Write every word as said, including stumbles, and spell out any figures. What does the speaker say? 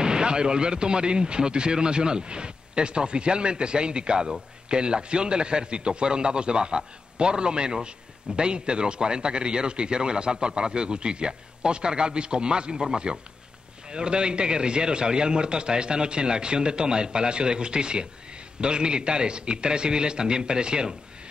Jairo Alberto Marín, Noticiero Nacional. Extraoficialmente se ha indicado que en la acción del ejército fueron dados de baja por lo menos veinte de los cuarenta guerrilleros que hicieron el asalto al Palacio de Justicia. Óscar Galvis con más información. Alrededor de veinte guerrilleros habrían muerto hasta esta noche en la acción de toma del Palacio de Justicia. Dos militares y tres civiles también perecieron.